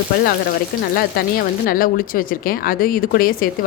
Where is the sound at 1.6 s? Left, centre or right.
Left.